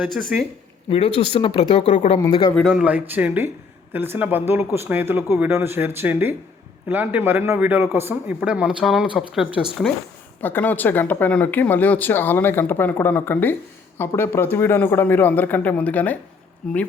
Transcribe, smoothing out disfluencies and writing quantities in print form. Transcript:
దయచేసి వీడియో చూస్తున్న ప్రతి ఒక్కరూ కూడా ముందుగా వీడియోను లైక్ చేయండి, తెలిసిన బంధువులకు స్నేహితులకు వీడియోను షేర్ చేయండి. ఇలాంటి మరెన్నో వీడియోల కోసం ఇప్పుడే మన ఛానల్ను సబ్స్క్రైబ్ చేసుకుని పక్కనే వచ్చే గంట పైన నొక్కి మళ్ళీ వచ్చే ఆలనే గంట పైన కూడా నొక్కండి. అప్పుడే ప్రతి వీడియోను కూడా మీరు అందరికంటే ముందుగానే మీ